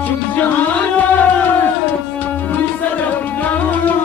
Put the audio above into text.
چھُکھ جہانس۔